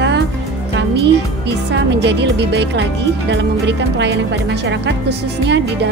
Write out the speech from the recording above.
Kami bisa menjadi lebih baik lagi dalam memberikan pelayanan kepada masyarakat, khususnya di